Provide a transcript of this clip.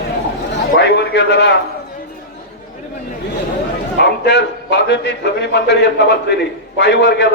पायीवर घ्या जरा. आमच्या बाजूची सगळी मंडळी येत बसलेली, पायीवर घ्या.